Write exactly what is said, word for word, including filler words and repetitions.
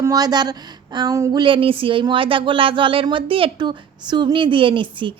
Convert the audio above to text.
ময়দার গুলে নিছি, ওই ময়দা গোলা জলের মধ্যে একটু চুবনি দিয়ে নিচ্ছি।